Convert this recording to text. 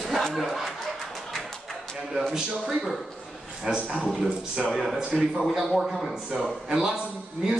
And Michelle Creber as Apple Bloom. So yeah, that's gonna be fun. We got more coming. So, and lots of music.